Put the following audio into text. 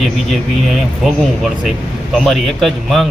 બીજેપીને ભોગવવું પડશે. તો અમારી એક જ માંગ.